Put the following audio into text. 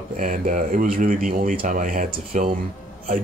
And it was really the only time I had to film. I